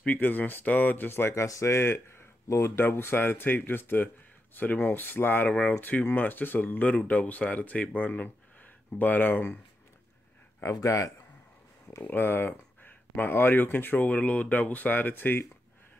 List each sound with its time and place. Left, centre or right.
0.0 s speech: left
1.3 s speech: left
2.4 s speech: left
2.7 s speech: left
4.6 s speech: left
5.5 s speech: left
10.6 s speech: left
12.0 s speech: left